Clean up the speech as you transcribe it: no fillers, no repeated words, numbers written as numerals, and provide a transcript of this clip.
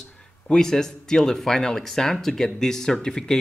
quizzes till the final exam to get this certification.